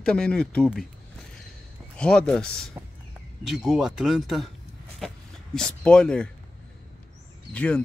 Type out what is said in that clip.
Também no YouTube. Rodas de Gol Atlanta, spoiler.